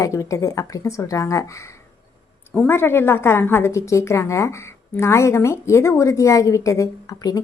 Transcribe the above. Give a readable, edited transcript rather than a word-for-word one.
ஆகிவிட்டது அப்படின்னு சொல்கிறாங்க. உமர் ரலியல்லாஹு தஆலா அன்ஹு அதுக்கு கேட்குறாங்க, நாயகமே எது உறுதியாகிவிட்டது அப்படின்னு.